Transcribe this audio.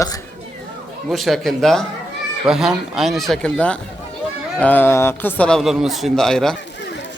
Bu şekilde ve hem aynı şekilde kız talebelerimiz için de ayrı.